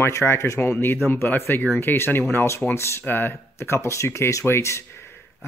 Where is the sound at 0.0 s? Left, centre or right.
Left.